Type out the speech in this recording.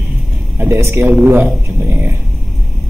Ada SQL 2 contohnya ya.